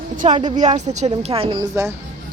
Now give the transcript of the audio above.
İçeride bir yer seçelim kendimize.